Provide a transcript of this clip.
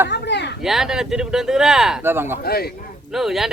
ஏன்டா திருப்பிட்டு வந்துக்கிற? இந்தா தங்கம். நோ, ஏன்டா?